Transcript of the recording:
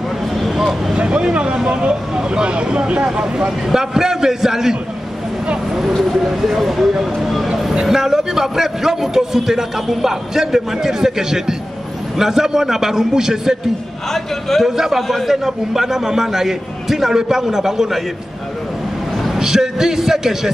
Bapreuve ezali. Nalobi bapreuve, yo moto osutenaka Bumba, viens démentir ce que j'ai dit. Naza mwana Barumbu, je sais tout. Toza bavoisin na Bumba na mama na ye, ntina lopango na bango nayebi. Je dis ce que je.